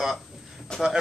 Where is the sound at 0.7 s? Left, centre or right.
Centre.